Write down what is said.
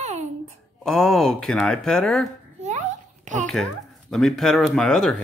Hand. Oh, can I pet her? Yeah, you can pet her. Let me pet her with my other hand.